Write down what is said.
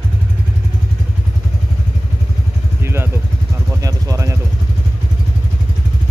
Gila tuh, knalpotnya tuh suaranya tuh.